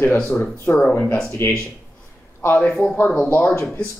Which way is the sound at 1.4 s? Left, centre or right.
Left.